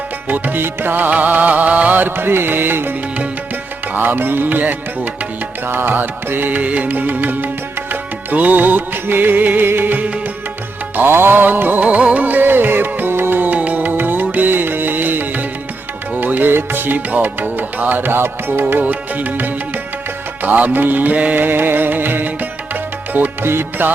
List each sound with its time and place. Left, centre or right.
0.3 s music: right
11.8 s music: right
18.6 s music: right